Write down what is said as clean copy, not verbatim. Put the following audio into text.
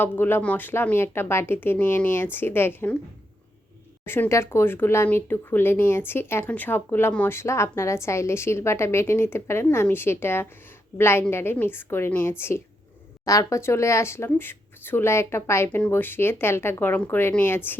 সবগুলো মশলা আমি একটা বাটিতে নিয়ে নিয়েছি। দেখেন, রসুনটার কোষগুলো আমি একটু খুলে নিয়েছি। এখন সবগুলো মশলা আপনারা চাইলে শিলপাটা বেটে নিতে পারেন, আমি সেটা ব্লাইন্ডারে মিক্স করে নিয়েছি। তারপর চলে আসলাম চুলায় একটা পাইপেন বসিয়ে তেলটা গরম করে নিয়েছি।